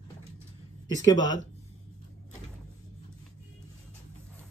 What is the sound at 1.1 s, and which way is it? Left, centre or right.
Speech, centre.